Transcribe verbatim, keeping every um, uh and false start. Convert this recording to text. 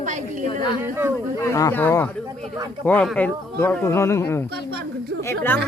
อ่าพอ พอไอ้ดอกตัวน้อยนึงเออ เอฟลอง.